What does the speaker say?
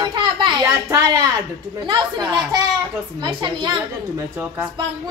We are tired. Tumechoka. Na usiniletee. Hata usiniletee. Maisha ni yangu. Tumechoka. Sipangu.